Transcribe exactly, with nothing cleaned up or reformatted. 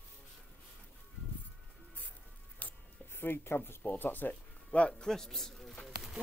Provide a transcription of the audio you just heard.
Three canvas boards, that's it. Right, crisps.